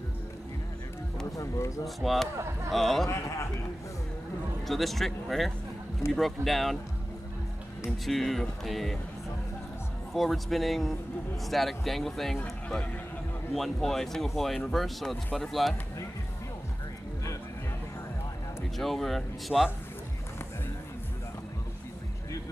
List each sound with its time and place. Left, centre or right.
1.3 s a sound: left
2.0 s speech: centre
3.1 s a man's voice: left
4.6 s speech: centre
8.0 s speech: centre
10.1 s speech: centre
13.5 s speech: centre
18.8 s speech: centre